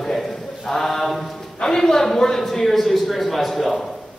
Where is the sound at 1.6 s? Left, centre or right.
Centre.